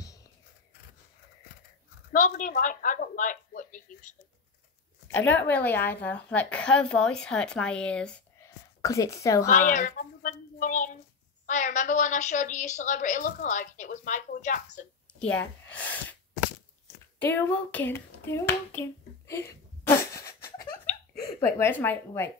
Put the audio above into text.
I don't like Whitney Houston. I don't really either. Like, her voice hurts my ears because it's so high. Maya, remember when I showed you your celebrity lookalike and it was Michael Jackson? Yeah. They're walking. They're walking. Wait, where's my... Wait.